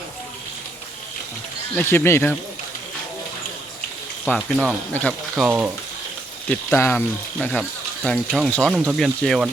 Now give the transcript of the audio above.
ในคลิปนี้นะครับ ฝากพี่น้องนะครับเข้า ติดตามนะครับ ทางช่องสอนหนุ่มทะเบียนเจวัน